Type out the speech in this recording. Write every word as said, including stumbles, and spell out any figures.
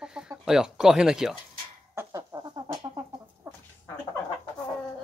Olha, ó, correndo aqui, ó.